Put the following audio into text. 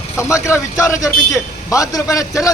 సమగ్ర విచారణ జరిపించి బాధ్యులపైన చర్య.